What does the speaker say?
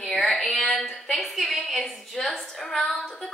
Here, and Thanksgiving is just around the